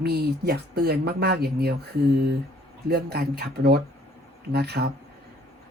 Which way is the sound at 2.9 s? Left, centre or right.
Right.